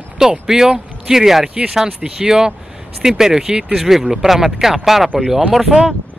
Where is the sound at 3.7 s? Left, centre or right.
Centre.